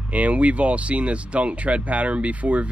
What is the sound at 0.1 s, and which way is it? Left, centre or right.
Speech, right.